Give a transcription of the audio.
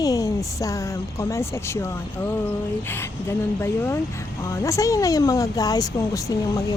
Sa comment section. Oy, ganun ba yun? Oh, nasa iyo na yung mga guys kung gusto niyo mag